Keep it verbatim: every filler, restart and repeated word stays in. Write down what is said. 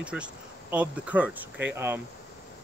Interest of the Kurds, okay? Um,